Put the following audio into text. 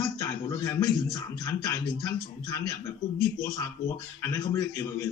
ถ้าจ่ายผลตอบแทนไม่ถึง 3 ชั้น จ่าย 1 ชั้น 2 ชั้นเนี่ยแบบพวกยี่ปัวซาปัวอันนั้นเขาไม่เรียก MLM.